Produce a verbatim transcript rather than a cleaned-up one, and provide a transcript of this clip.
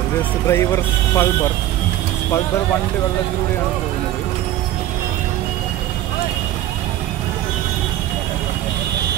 ഇത് ഡ്രൈവർ സ്പൾബർ സ്പൾബർ വണ്ടി വെള്ളത്തിലൂടെയാണ് പോകുന്നത്.